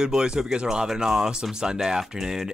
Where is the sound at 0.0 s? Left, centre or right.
Centre.